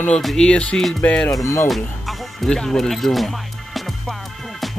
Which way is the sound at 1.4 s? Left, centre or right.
Left.